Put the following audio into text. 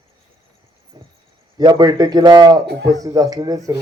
या बैठकीला उपस्थित असलेले सर्व.